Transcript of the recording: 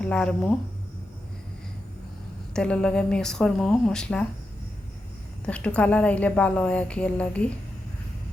লাড়মু, তেলের লগে মিক্স করমু মশলা। তো একটু কালার আইলে ভালো হয় আর কি, এর লাগি।